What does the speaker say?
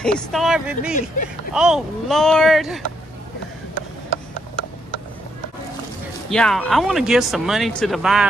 Ain't starving me. Oh, Lord. You all, I want to give some money to the